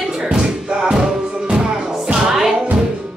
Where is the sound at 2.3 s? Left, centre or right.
Centre.